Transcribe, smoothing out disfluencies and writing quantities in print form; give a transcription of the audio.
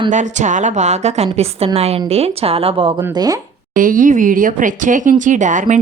అందాలు చాలా బాగా కనిపిస్తున్నాయండి. చాలా బాగుంది. ఈ వీడియో ప్రత్యేకించి.